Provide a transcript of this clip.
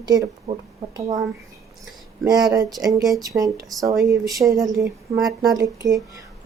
ಇರ್ಬೋದು ಅಥವಾ marriage, engagement. So ಈ ವಿಷಯದಲ್ಲಿ ಮಾತನಾಡಲಿಕ್ಕೆ.